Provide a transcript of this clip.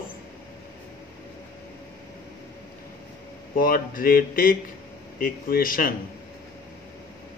Quadratic equation.